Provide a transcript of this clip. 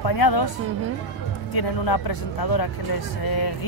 Acompañados, tienen una presentadora que les guía.